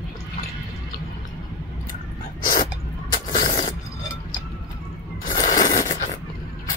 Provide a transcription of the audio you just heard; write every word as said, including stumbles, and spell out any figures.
(no speech)